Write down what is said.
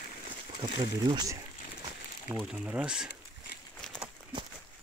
Пока проберешься. Вот он, раз.